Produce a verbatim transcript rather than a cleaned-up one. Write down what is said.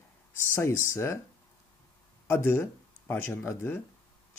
Sayısı, adı, parçanın adı,